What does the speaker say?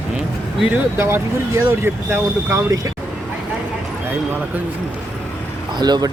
వీడు వాటి గురించి ఏదో ఒకటి చెప్తా ఉండు కామెడీ. వాళ్ళ చూసింది. హలో.